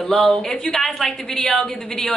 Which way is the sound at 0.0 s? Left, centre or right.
Centre.